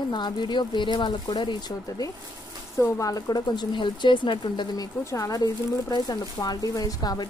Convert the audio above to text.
నా వీడియో వేరే వాళ్ళకు కూడా రీచ్ అవుతుంది. సో వాళ్ళకు కూడా కొంచెం హెల్ప్ చేసినట్టు ఉంటుంది మీకు. చాలా reasonable price and quality wise కాబట్టి.